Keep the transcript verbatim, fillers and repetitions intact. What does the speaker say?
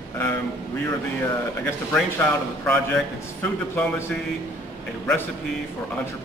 Um, we are the, uh, I guess, the brainchild of the project. It's Food Diplomacy, a recipe for entrepreneurship.